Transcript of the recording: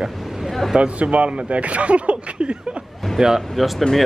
Tämä on sun valmentaja, ketä vlogia. Ja jos te